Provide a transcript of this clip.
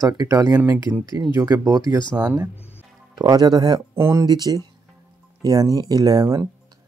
तक इटालियन में गिनती, जो कि बहुत ही आसान है। तो आ जाता है undici यानी 11।